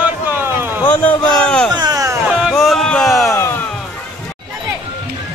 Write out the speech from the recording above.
बोलो बम, बोल बम।